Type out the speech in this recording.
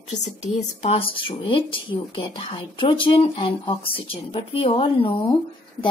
Electricity is passed through it, you get hydrogen and oxygen. But we all know